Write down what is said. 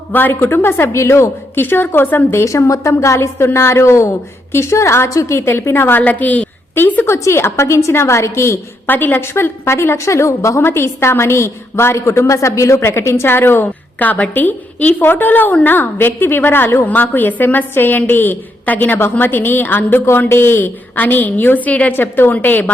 వారి కుటుంబ సభ్యులు కిషోర్ కోసం దేశం మొత్తం గాలిస్తున్నారు. కిషోర్ ఆచూకీ తెలిపిన వాళ్ళకి, తీసుకొచ్చి అప్పగించిన వారికి 10 లక్షలు బహుమతి ఇస్తామని వారి కుటుంబ సభ్యులు ప్రకటించారు. కాబట్టి ఈ ఫోటోలో ఉన్న వ్యక్తి వివరాలు మాకు SMS చేయండి, తగిన బహుమతిని అందుకోండి అని న్యూస్ రీడర్ చెప్తూ ఉంటే.